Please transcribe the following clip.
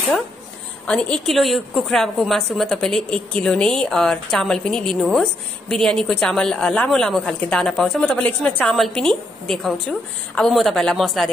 अनि 1 किलो यो कुखुराको मासुमा तपाईले 1 किलो नै चामल पनि लिनुहोस्। बिरयानीको चामल लामो लामो खालको दाना पाउँछ। म तपाईलाई एकछिनमा चामल पनि देखाउँछु। अब म तपाईलाई मसला।